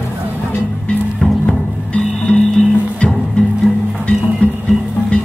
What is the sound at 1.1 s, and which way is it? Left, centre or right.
Music, centre.